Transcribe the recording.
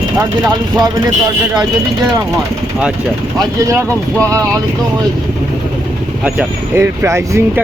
একদিন আলু সয়াবিনের তরকারি হয়, যেদিন যেরকম হয়। আচ্ছা। আজকে যেরকম আলুর দম হয়েছে। আচ্ছা, এর প্রাইসিংটা?